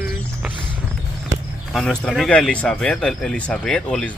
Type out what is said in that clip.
A nuestra amiga Elizabeth o